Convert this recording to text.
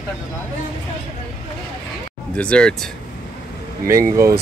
Dessert, mango.